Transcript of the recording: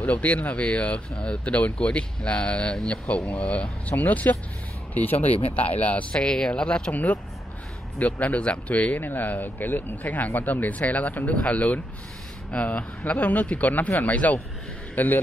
Đầu tiên là về từ đầu đến cuối đi, là nhập khẩu trong nước trước. Thì trong thời điểm hiện tại là xe lắp ráp trong nước đang được giảm thuế nên là cái lượng khách hàng quan tâm đến xe lắp ráp trong nước khá lớn. Lắp ráp trong nước thì có 5 phiên bản máy dầu, lần lượt.